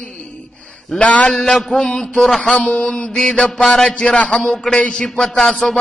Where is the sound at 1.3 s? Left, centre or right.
Centre.